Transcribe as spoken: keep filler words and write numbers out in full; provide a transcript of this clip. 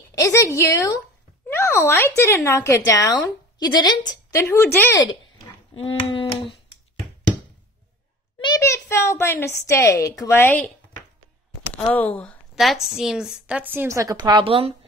Is it you? No, I didn't knock it down. You didn't? Then who did? Mm, maybe it fell by mistake, right? Oh, that seems, that seems like a problem.